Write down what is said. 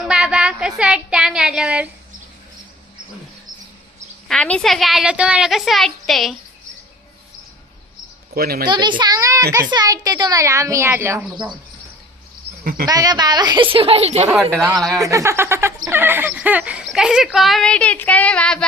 बाबा, कसं वाटतंय आम्ही आल्यावर? आम्ही सगळे आलो, तुम्हाला कसं वाटतंय? कोणी म्हणते? तुम्ही सांगा ना, कसं वाटतंय तुम्हाला आम्ही आलो? बघा बाबा कसे बोलते. बरं वाटतं आम्हाला, काय वाटतं? कशी कॉमेडी का रे बाबा.